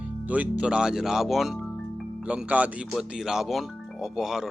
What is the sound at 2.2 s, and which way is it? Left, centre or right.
Speech, centre.